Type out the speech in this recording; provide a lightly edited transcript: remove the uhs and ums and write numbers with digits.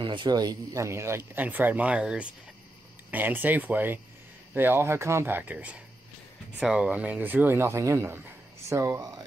And it's really, I mean, like, and Fred Meyer's and Safeway, they all have compactors. So, I mean, there's really nothing in them. So,